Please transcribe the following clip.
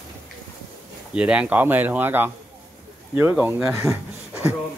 Về đang cỏ mê luôn hả con? Dưới còn.